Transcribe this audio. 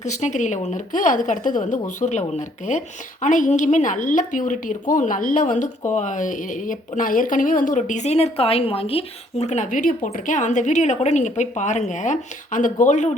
கிருஷ்ணகிரியில் ஒன்று இருக்குது, அதுக்கு அடுத்தது வந்து ஒசூரில் ஒன்று இருக்குது. ஆனால் இங்கேயுமே நல்ல பியூரிட்டி இருக்கும். நல்ல வந்து நான் ஏற்கனவே வந்து ஒரு டிசைனர் காயின் வாங்கி உங்களுக்கு நான் வீடியோ போட்டிருக்கேன். அந்த வீடியோவில் கூட நீங்கள் போய் பாருங்கள். அந்த கோல்டுடைய.